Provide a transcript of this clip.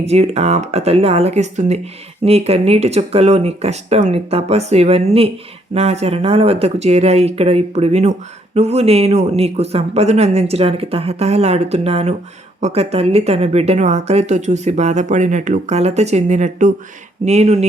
ఆ తల్లి ఆలకిస్తుంది. నీ కన్నీటి చుక్కలో నీ కష్టం, నీ తపస్సు ఇవన్నీ నా చరణాల వద్దకు చేరాయి. ఇక్కడ ఇప్పుడు విను. నువ్వు నేను నీకు సంపదను అందించడానికి తహతహలాడుతున్నాను. ఒక తల్లి తన బిడ్డను ఆకలితో చూసి బాధపడినట్లు, కలత చెందినట్టు నేను నీ